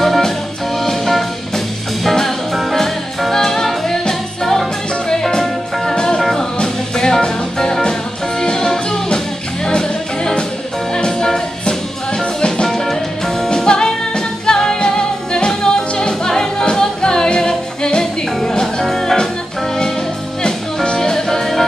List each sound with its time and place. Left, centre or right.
0.0 s music: centre; by 12.6 s left
12.6 s music: centre
13.7 s music: left
20.4 s music: left